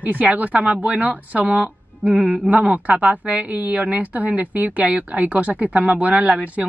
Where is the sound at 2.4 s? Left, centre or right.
Right.